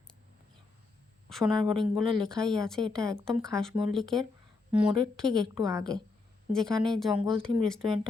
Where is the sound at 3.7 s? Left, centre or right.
Centre.